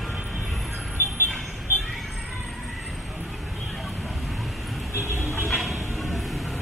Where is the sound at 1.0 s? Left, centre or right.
Left.